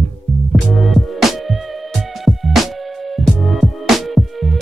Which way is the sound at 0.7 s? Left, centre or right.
Centre.